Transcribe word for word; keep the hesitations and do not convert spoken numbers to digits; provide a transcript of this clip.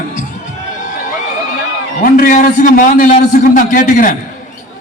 ஒன்றிய அரசுக்கும் மாநில அரசுக்கும் நான் கேட்டுக்கிறேன்.